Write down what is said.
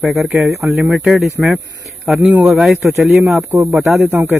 रुपये करके अनलिमिटेड इसमें अर्निंग होगा गाइस। तो चलिए मैं आपको बता देता हूँ कैसे।